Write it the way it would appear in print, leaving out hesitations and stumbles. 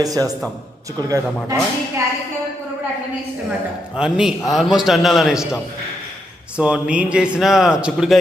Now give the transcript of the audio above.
చేస్తాం చిక్కుడుకాయ టమాటా. క్యాలీఫ్లవర్ కూర కూడా అట్లనే ఇష్టం అట. అన్నీ ఆల్మోస్ట్ అన్నీ అలానే ఇష్టం. సో నేను చేసిన చిక్కుడుకాయ.